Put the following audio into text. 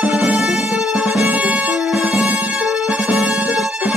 (no speech)